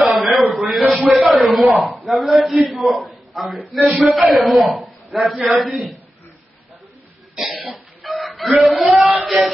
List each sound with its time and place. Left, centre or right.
0.0 s a sound: centre
2.0 s a man's voice: centre
7.7 s chicken: centre